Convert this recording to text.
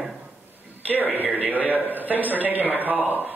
Gary here, Delia. Thanks for taking my call.